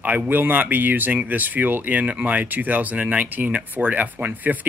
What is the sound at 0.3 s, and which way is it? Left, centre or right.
Speech, right.